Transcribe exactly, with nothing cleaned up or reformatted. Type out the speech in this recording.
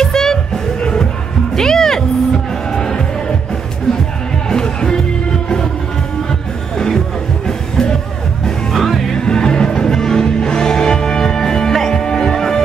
Mason? Dance!